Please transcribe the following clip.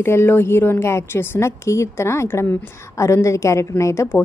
సీరియల్లో హీరోయిన్గా యాక్ట్ చేస్తున్న కీర్తన ఇక్కడ అరుంధతి క్యారెక్టర్ని అయితే.